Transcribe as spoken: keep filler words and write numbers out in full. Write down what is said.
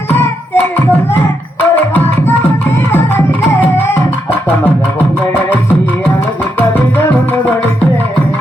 சரி சொல்ல ஒரு வார்த்தை ஒண்ணே வரவில்லை. அத்த மக உன்னை நினைச்சி அழகு கவிதை ஒண்ணு படிச்சேன்.